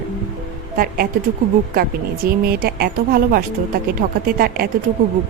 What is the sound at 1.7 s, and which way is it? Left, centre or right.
A woman's voice, right.